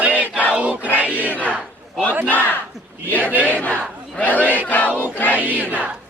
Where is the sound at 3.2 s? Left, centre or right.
Right.